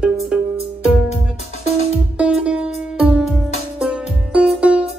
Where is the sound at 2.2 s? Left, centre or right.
Centre.